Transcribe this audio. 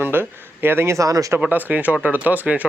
ഉണ്ട്. ഏതെങ്കിലും സാധനം ഇഷ്ടപ്പെട്ടാൽ സ്ക്രീൻഷോട്ട് എടുത്തോ. സ്ക്രീൻഷോട്ട്.